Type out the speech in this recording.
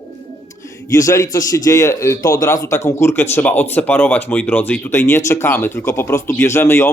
Jeżeli coś się dzieje, to od razu taką kurkę trzeba odseparować, moi drodzy, i tutaj nie czekamy, tylko po prostu bierzemy ją.